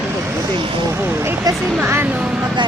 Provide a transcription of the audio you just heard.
Buting, oho. Eh kasi maano,